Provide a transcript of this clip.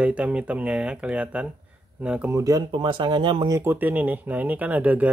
Hitam-hitamnya ya kelihatan. Nah, kemudian pemasangannya mengikuti ini. Nah, ini kan ada